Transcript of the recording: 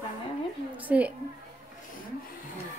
Sí.